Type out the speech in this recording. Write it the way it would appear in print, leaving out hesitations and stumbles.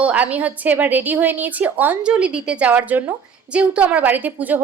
আমি হচ্ছে এবার রেডি হয়ে নিয়েছি অঞ্জলি দিতে যাওয়ার জন্য, যেহেতু আমার বাড়িতে পুজো।